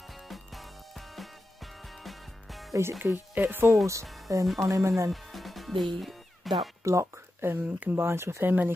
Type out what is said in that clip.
Basically, it falls on him, and then that block combines with him, and he